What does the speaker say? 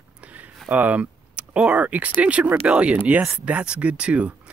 Or Extinction Rebellion. Yes, that's good too.